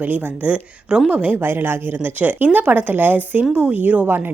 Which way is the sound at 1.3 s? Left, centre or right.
Right.